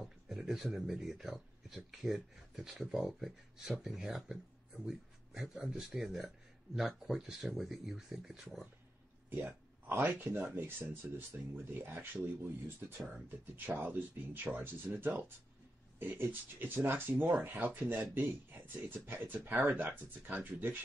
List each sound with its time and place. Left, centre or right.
0.0 s speech: centre
9.3 s speech: right
13.7 s speech: right